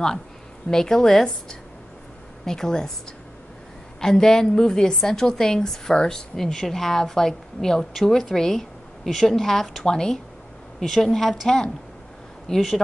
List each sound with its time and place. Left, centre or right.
0.7 s a woman's voice: centre
4.0 s a woman's voice: centre
11.4 s a woman's voice: centre
12.4 s a woman's voice: centre